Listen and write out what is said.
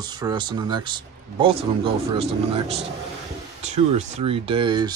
For us in the next, both of them go for us in the next 2 or 3 days.